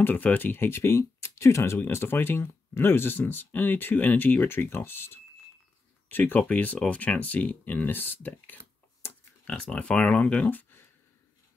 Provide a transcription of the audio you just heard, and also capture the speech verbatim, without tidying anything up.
hundred thirty H P, two times weakness to fighting, no resistance, and a two energy retreat cost. Two copies of Chansey in this deck. That's my fire alarm going off.